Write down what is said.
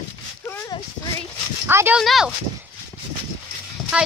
Who are those three? I don't know.